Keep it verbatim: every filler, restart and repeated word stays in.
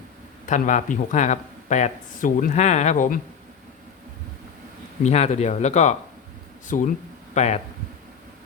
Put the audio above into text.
ธันวาปี หกสิบห้า ครับ แปดศูนย์ห้า ครับผม มี ห้า ตัวเดียว แล้วก็ ศูนย์แปด